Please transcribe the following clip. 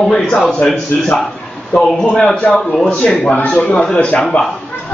会造成磁场。懂？后面要教螺线管的时候用到这个想法。